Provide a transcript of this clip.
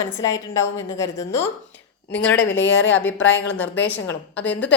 മനസ്സിലായിട്ടുണ്ടാവും എന്ന് കരുതുന്നു. നിങ്ങളുടെ വിലയേറിയ അഭിപ്രായങ്ങളും നിർദ്ദേശങ്ങളും അതെന്ത്.